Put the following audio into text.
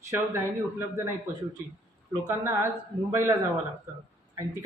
शवदाहिनी उपलब्ध नाही पशुची. लोकांना आज मुंबईला जावं लागतं आणि तिकडे.